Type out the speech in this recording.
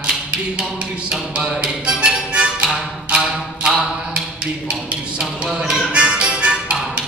Belong to somebody. I belong to somebody. I.